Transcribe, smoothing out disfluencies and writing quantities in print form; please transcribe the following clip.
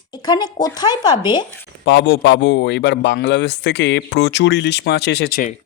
এখানে কোথায় পাবে? পাবো পাবো, এবার বাংলাদেশ থেকে প্রচুর ইলিশ মাছ এসেছে।